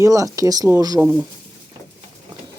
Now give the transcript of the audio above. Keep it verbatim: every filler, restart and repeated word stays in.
Їла кислого жому.